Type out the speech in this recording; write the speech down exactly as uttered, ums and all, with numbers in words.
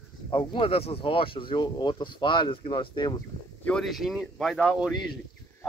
Algumas dessas rochas e outras falhas que nós temos que origine, vai dar origem.